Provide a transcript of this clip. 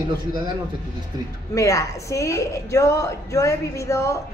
Los ciudadanos de tu distrito. Mira, sí, yo he vivido.